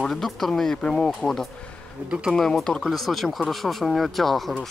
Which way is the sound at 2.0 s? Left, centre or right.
Centre.